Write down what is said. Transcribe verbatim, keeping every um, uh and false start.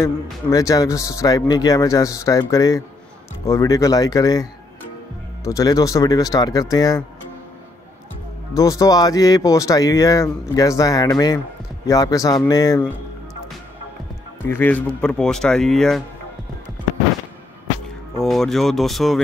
मेरे चैनल को सब्सक्राइब नहीं किया, मेरे चैनल सब्सक्राइब करें और वीडियो को लाइक करें। तो चलिए दोस्तों, वीडियो को स्टार्ट करते हैं। दोस्तों आज ये पोस्ट आई हुई है guess the hand में, ये आपके सामने ये फेसबुक पर पोस्ट आई हुई है और जो दो सौ।